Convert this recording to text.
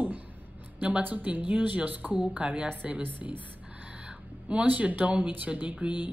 Number two thing, use your school career services. Once you're done with your degree,